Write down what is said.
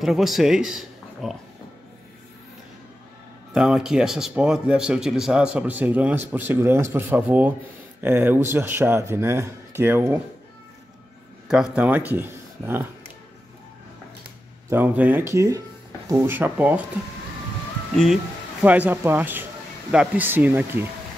Para vocês, ó. Então aqui essas portas devem ser utilizadas sobre segurança, por segurança, por favor, use a chave, né? Que é o cartão aqui, tá? Então vem aqui, puxa a porta e faz a parte da piscina aqui.